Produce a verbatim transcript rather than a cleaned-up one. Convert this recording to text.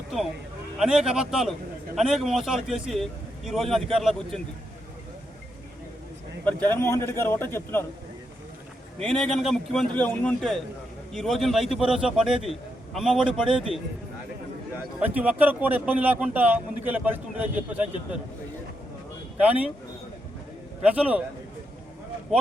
ప్రభుత్వం అనేక అబద్ధాలు, అనేక మోసాలు చేసి ఈ రోజున అధికారంలోకి వచ్చింది. మరి జగన్మోహన్ రెడ్డి గారు ఒకటే చెప్తున్నారు, నేనే కనుక ముఖ్యమంత్రిగా ఉండుంటే ఈ రోజున రైతు భరోసా పడేది, అమ్మఒడి పడేది, ప్రతి ఒక్కరికి కూడా ఇబ్బంది లేకుండా ముందుకెళ్లే పరిస్థితి ఉండేది అని చెప్పేసి అని చెప్పారు. కానీ ప్రజలు.